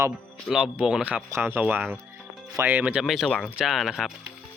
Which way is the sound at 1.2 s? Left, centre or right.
Right.